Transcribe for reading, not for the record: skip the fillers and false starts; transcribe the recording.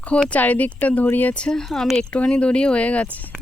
চারিদিকটা ধরিয়েছে, আমি একটুখানি ধরিয়ে হয়ে গেছে।